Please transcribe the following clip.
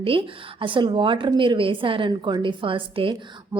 అసలు వాటర్ మీరు వేసారనుకోండి ఫస్టే.